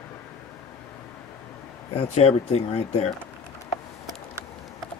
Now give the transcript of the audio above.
That's everything right there.